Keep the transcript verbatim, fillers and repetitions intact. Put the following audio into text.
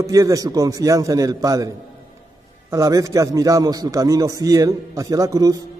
Pierde su confianza en el Padre. A la vez que admiramos su camino fiel hacia la cruz,